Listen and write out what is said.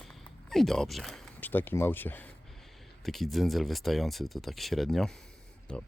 No i dobrze. Przy takim aucie taki dzyndzel wystający to tak średnio. Dobra.